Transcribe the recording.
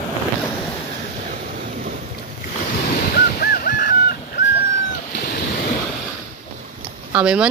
Amo man.